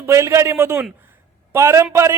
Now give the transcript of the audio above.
बैलगाडीमधून पारंपरिक.